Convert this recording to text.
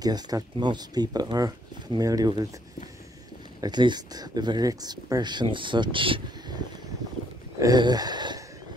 Guess that most people are familiar with at least the very expression such.